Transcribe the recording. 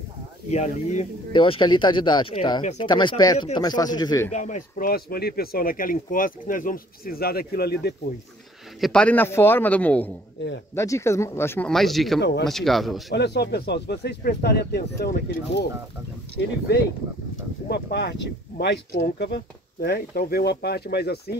E ali... Eu acho que ali tá didático, tá? Pessoal, tá mais perto, tá mais fácil de ver. Lugar mais próximo ali, pessoal, naquela encosta que nós vamos precisar daquilo ali depois. Reparem na forma do morro. É. Dá dicas, acho mais dica, então, mastigável. Assim. Olha só, pessoal, se vocês prestarem atenção naquele morro, ele vem uma parte mais côncava, né? Então vem uma parte mais assim.